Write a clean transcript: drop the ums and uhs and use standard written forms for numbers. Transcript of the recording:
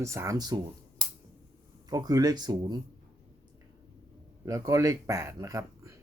3 สูตร ก็คือเลข 0 แล้วก็เลข 8 นะครับ